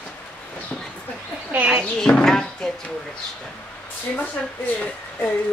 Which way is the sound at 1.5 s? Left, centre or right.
Right.